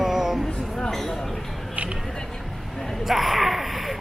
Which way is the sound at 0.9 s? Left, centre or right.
Centre.